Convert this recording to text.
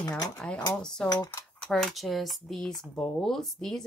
Anyhow, I also purchased these bowls. These